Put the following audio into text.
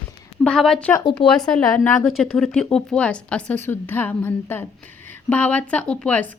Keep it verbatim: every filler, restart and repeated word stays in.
भावाच्या उपवासाला नागचतुर्थी उपवास असं सुद्धा म्हणतात. भावाचा उपवास.